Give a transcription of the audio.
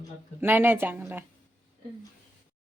नाही नाही, चांगला आहे.